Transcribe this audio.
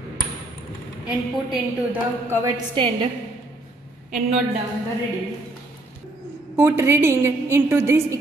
And put into the cuvette stand and note down the reading. Put reading into this.